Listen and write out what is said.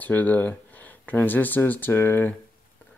to the transistors to